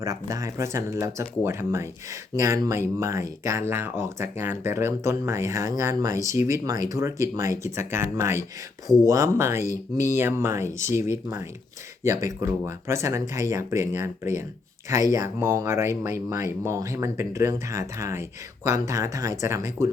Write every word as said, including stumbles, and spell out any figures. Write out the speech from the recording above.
รับได้ เพราะฉะนั้นแล้วจะกลัวทำไม งานใหม่ๆ การลาออกจากงานไปเริ่มต้นใหม่ หางานใหม่ชีวิตใหม่ ธุรกิจใหม่ กิจการใหม่ ผัวใหม่ เมียใหม่ ชีวิตใหม่ อย่าไปกลัว เพราะฉะนั้นใครอยากเปลี่ยนงานเปลี่ยน ใครอยากมองอะไรใหม่ๆ มองให้มันเป็นเรื่องท้าทาย ความท้าทายจะทำให้คุณ